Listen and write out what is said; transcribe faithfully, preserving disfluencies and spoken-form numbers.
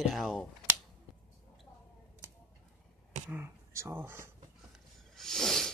Get out. It's off.